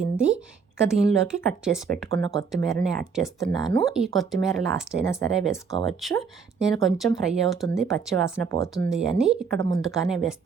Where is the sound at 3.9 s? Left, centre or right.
Centre.